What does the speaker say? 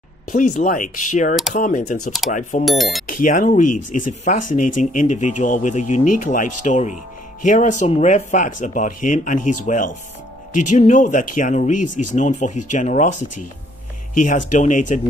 Please like, share, comment, and subscribe for more. Keanu Reeves is a fascinating individual with a unique life story. Here are some rare facts about him and his wealth. Did you know that Keanu Reeves is known for his generosity? He has donated